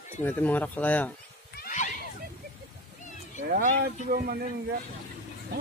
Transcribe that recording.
Chingade mangrak kal·aia.